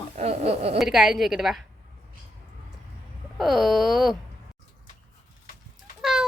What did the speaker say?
ഓ ഓ ഓ, ഒരു കാര്യം ചോദിക്കട്ടെ, വാ. ഓ.